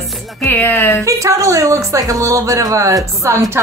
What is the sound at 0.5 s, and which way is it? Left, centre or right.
Speech, left.